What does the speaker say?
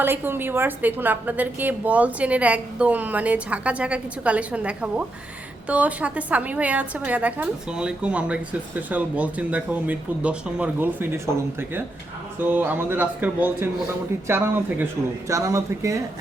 আলাইকুম ভিউয়ার্স, দেখুন আপনাদেরকে বল চেনের একদম মানে ঝাঁকা ঝাঁকা কিছু কালেকশন দেখাবো। তো সাথে সামি ভাইয়া আছে, ভাইয়া দেখান। আসসালামু আলাইকুম, আমরা কিছু স্পেশাল বল চেন দেখাবো মিরপুর 10 নম্বর গোলফিন্ডি শোরুম থেকে। তো আমাদের আজকের বল চেন মোটামুটি 4 আনা থেকে শুরু, 4 আনা থেকে।